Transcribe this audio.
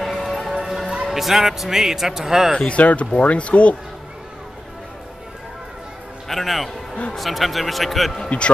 It's not up to me, it's up to her. Can you send her to boarding school? I don't know. Sometimes I wish I could. You try.